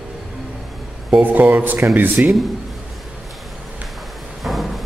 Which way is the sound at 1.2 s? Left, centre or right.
Right.